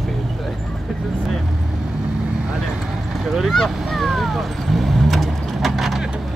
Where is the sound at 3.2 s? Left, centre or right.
Centre.